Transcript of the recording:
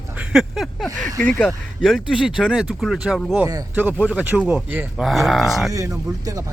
그러니까 12시 전에 두 쿨러 채우고 예. 저거 보조가 채우고. 예. 와. 12시 이후에는 물때가.